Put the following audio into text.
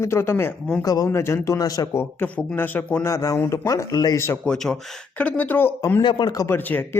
મિત્રો, તમે મોંઘા ભાવના જંતુનાશકો કે ફૂગનાશકોના રાઉન્ડ પણ લઈ શકો છો. ખેડૂત મિત્રો, અમને પણ ખબર છે કે